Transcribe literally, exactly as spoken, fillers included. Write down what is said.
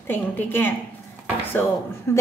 thing, ठीक है। सो।